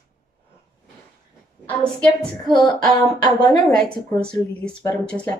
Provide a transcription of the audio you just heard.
I'm skeptical. I want to write a grocery list, but I'm just like,